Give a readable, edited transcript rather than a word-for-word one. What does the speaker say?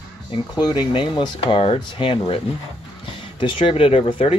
Including nameless cards, handwritten, distributed over 30